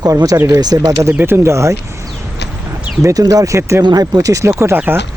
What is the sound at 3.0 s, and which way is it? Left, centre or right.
Speech, right.